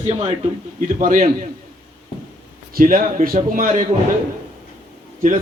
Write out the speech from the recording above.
പരസ്യമായിട്ടും ഇത് പറയണം. ചില ബിഷപ്പുമാരെ കൊണ്ട് ചില